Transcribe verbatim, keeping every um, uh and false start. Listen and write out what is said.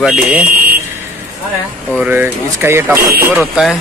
गाड़ी है और इसका ये टॉपर कवर होता है।